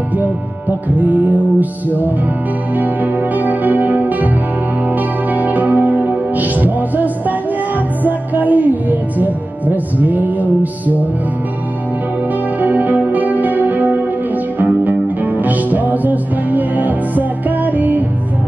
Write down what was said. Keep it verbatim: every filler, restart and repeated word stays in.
Попел пакрые ўсё. Што застанецца, калі вецер развее ўсё? Што застанецца, калі